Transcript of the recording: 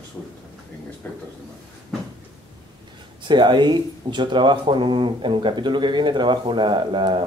Suelto en espectros de mano. Sí, ahí yo trabajo en un capítulo que viene, trabajo la